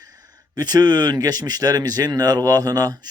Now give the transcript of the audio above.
Bütün geçmişlerimizin ervahına.